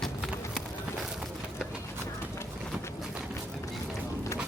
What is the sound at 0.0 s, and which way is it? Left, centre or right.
Run, centre.